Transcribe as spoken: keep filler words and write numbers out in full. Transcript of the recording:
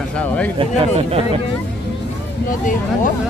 Cansado, ¿eh? Nos dejó.